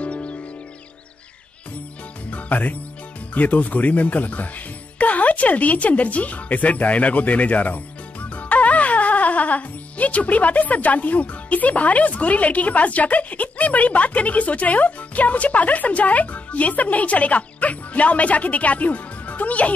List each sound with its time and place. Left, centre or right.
0.0 s music: left
2.3 s speech: left